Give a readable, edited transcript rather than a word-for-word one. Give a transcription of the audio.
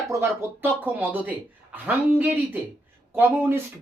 প্রকার প্রত্যক্ষ মদতে হাঙ্গেরিতে কমিউনিস্ট।